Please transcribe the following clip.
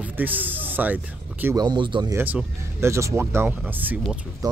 This side, okay, we're almost done here, so let's just walk down and see what we've done.